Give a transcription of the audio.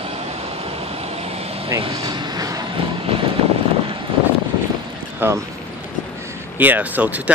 Thanks. Yeah, so